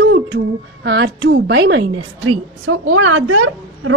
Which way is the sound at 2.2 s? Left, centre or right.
Right.